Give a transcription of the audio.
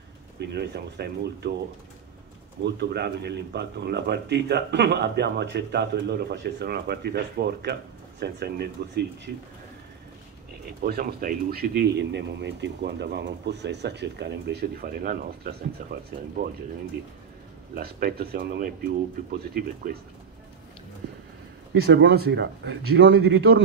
Quindi noi siamo stati molto, molto bravi nell'impatto con la partita, abbiamo accettato che loro facessero una partita sporca senza innervosirci e poi siamo stati lucidi nei momenti in cui andavamo in possesso a cercare invece di fare la nostra senza farsi coinvolgere, quindi l'aspetto secondo me più positivo è questo. Mister, buonasera. Girone di ritorno.